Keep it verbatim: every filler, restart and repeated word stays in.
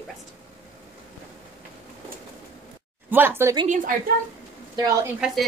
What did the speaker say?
Rest. Voila, so the green beans are done. They're all encrusted.